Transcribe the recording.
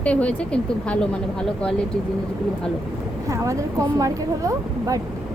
হয়েছে কিন্তু ভালো, মানে ভালো কোয়ালিটির জিনিসগুলো ভালো। হ্যাঁ, আমাদের কম মার্কেট হলো, বাট।